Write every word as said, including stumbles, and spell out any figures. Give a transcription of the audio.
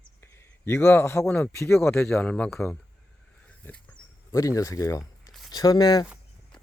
이거하고는 비교가 되지 않을 만큼 어린 녀석이에요. 처음에.